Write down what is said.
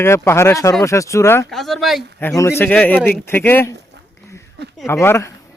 পাহাড়ের সর্বশেষ চূড়া। এখন হচ্ছে গিয়ে এদিক থেকে আবার।